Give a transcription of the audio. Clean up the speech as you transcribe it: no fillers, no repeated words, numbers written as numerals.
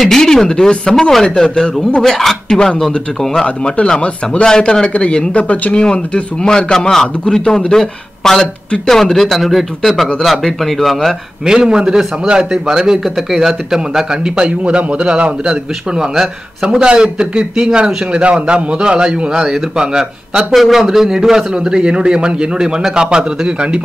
DD வந்துட்டு சமூக வலைத்தளத்தை ரொம்பவே ஆக்டிவா இருந்து வந்துட்டு இருக்கவங்க. அது மட்டும் இல்லாம சமுதாயத்தில் நடக்கிற எந்த பிரச்சனையும் வந்துட்டு சும்மா இருக்காம அது குறித்தும் வந்துட்டு பல ட்விட்டர் வந்துட்டு தன்னுடைய ட்விட்டர் பக்கத்தில் அப்டேட் பண்ணிடுவாங்க. மேலும் வந்துட்டு சமுதாயத்தை வரவேற்கத்தக்க ஏதாவது திட்டம் வந்தால் கண்டிப்பாக இவங்க தான் முதலாளாக வந்துட்டு அதுக்கு விஷ் பண்ணுவாங்க. சமுதாயத்திற்கு தீங்கான விஷயங்கள் ஏதாவது வந்தால் முதலாளாக இவங்க தான் அதை எதிர்ப்பாங்க. தற்போது கூட வந்துட்டு நெடுவாசல் வந்துட்டு என்னுடைய மண் என்னுடைய மண்ணை காப்பாற்றுறதுக்கு கண்டிப்பாக.